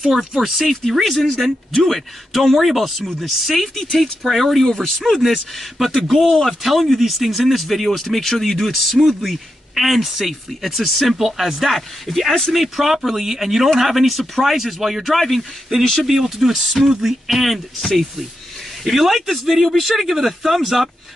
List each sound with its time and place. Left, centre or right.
0.0 s speech: centre
1.3 s speech: centre
6.1 s speech: centre
6.4 s speech: centre
16.1 s speech: centre